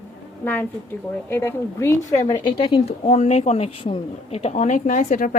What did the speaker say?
950 করে। এই দেখেন গ্রিন ফ্রেমের, এটা কিন্তু অনেক অনেক সুন্দর, এটা অনেক নাইস। এটার।